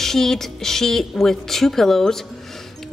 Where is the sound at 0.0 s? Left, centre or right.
Centre.